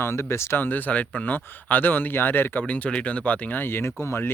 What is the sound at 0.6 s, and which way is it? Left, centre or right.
Speech, left.